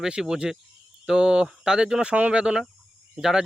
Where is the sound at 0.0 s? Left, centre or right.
Centre.